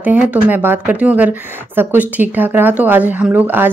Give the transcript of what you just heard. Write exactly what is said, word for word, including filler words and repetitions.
हैं तो मैं बात करती हूँ, अगर सब कुछ ठीक ठाक रहा तो आज हम लोग आज।